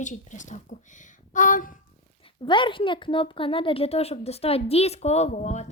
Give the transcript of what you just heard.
Включить приставку. А верхня кнопка надо для того, щоб достати дисковод.